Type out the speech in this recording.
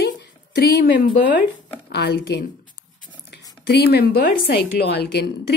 Three membered alkane, three membered cycloalkane.